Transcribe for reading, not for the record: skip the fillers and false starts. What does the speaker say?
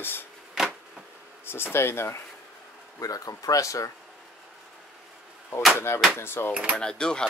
Sustainer with a compressor, hose and everything, so when I do have